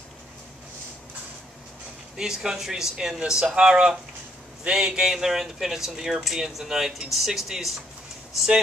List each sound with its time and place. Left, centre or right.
2.1 s speech: centre